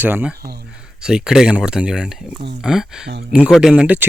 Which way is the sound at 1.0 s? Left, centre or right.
Centre.